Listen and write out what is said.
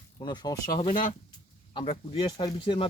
কোনো সমস্যা হবে না। আমরা কুরিয়ার সার্ভিসের মাধ্যমে।